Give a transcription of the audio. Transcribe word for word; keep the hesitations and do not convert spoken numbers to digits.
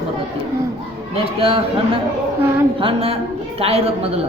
ಬರ್ತೈತಿ. ನೆಕ್ಸ್ಟ್ ಹಣ್ಣು. ಹಣ್ಣು ಕಾಯಿ ಇರತ್ತೆ ಮೊದಲು.